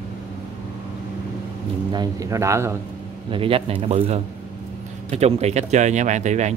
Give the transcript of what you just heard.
Nhìn đây thì nó đỡ hơn, là cái vách này nó bự hơn. Nói chung tùy cách chơi nha bạn, tùy bạn.